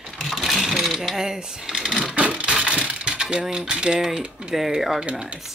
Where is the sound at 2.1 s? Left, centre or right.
Right.